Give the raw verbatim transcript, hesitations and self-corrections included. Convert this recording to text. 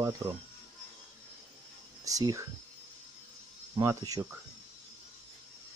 Інкубатором всіх маточок.